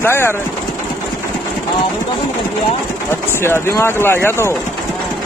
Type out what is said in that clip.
यार। अच्छा दिमाग ला गया तो।